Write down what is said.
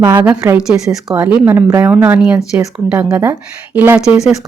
బాగా ఫ్రై చేసేసుకోవాలి. మనం బ్రౌన్ ఆనియన్స్ చేసుకుంటాం కదా, ఇలా చేసేసుకో.